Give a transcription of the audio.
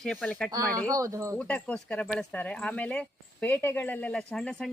ಶೇಪಲ್ಲಿ ಕಟ್ ಮಾಡಿ ಹೌದು. ಊಟಕ್ಕೋಸ್ಕರ ಬಳಸ್ತಾರೆ. ಆಮೇಲೆ ಪೇಟೆಗಳಲ್ಲೆಲ್ಲ ಸಣ್ಣ ಸಣ್ಣ.